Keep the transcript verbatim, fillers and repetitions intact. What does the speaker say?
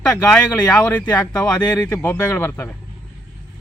ಗಾಯಗಳು ಯಾವ ರೀತಿ ಆಗ್ತಾವೋ ಅದೇ ರೀತಿ ಬೊಬ್ಬೆಗಳು ಬರ್ತವೆ.